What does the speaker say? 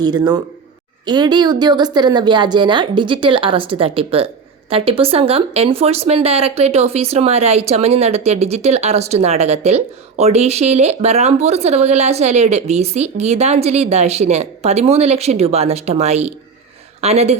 യിരുന്നു. ഇഡി ഉദ്യോഗസ്ഥരെന്ന വ്യാജേന digital arrest തട്ടിപ്പ്. തട്ടിപ്പു സംഘം എൻഫോഴ്സ്മെന്റ് ഡയറക്ടറേറ്റ് ഓഫീസർമാരായി ചമഞ്ഞു നടത്തിയ ഡിജിറ്റൽ അറസ്റ്റ് നാടകത്തിൽ ഒഡീഷയിലെ ബറാംപൂർ സർവകലാശാലയുടെ വിസി ഗീതാഞ്ജലി ദാഷിന് 13 ലക്ഷം രൂപ നഷ്ടമായി. അനധികൃത.